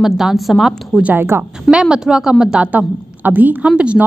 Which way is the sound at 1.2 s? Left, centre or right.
Right.